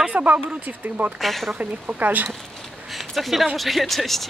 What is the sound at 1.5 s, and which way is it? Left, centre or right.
Speech, right.